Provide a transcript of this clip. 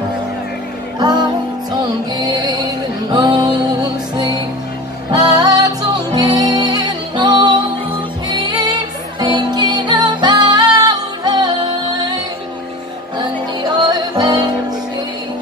I don't get no sleep. I don't get no peace thinking about her under your bed sheet.